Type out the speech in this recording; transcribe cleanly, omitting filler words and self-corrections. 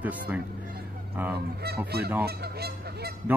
This thing. Hopefully don't.